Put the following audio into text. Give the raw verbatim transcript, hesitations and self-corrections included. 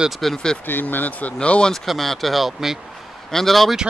It's been fifteen minutes, that no one's come out to help me, and that I'll return.